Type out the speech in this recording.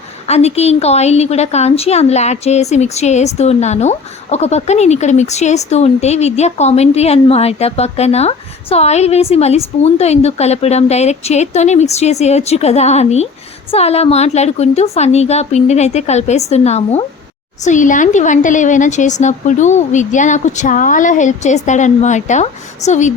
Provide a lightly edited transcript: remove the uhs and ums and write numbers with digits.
అందుకే ఇంకా ఆయిల్ని కూడా కాంచి అందులో యాడ్ చేసి మిక్స్ చేస్తూ ఉన్నాను. ఒక పక్క నేను ఇక్కడ మిక్స్ చేస్తూ ఉంటే విద్య కామెంటరీ అనమాట పక్కన. సో ఆయిల్ వేసి మళ్ళీ స్పూన్తో ఎందుకు కలపడం, డైరెక్ట్ చేత్తోనే మిక్స్ చేసేయచ్చు కదా అని. సో అలా మాట్లాడుకుంటూ ఫన్నీగా పిండిని అయితే కలిపేస్తున్నాము. సో ఇలాంటి వంటలు ఏవైనా చేసినప్పుడు విద్య నాకు చాలా హెల్ప్ చేస్తాడనమాట. సో.